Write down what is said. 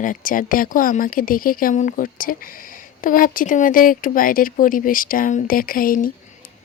আর দেখো আমাকে দেখে কেমন করছে। তো ভাবছি তোমাদের একটু বাইরের পরিবেশটা দেখাইনি।